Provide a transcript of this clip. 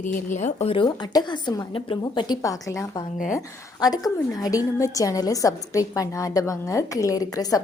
சீரியலில் ஒரு அட்டகாசமான ப்ரொமோ பற்றி பார்க்கலாம் வாங்க. அதுக்கு முன்னாடி நம்ம சேனலை சப்ஸ்கிரைப் பண்ணாதவங்க கீழே இருக்கிற